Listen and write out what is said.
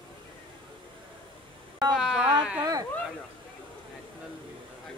बात है।